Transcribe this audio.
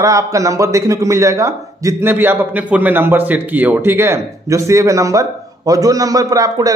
आपका नंबर देखने को मिल जाएगा, जितने भी आप अपने फोन में नंबर सेट किए हो, ठीक है, जो सेव है नंबर। और जो नंबर पर आपको।